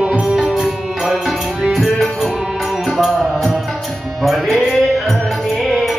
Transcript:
मंदिर गुम्बा बने।